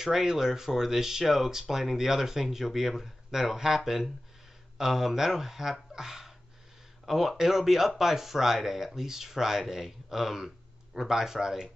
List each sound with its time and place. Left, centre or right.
0.0 s speech: centre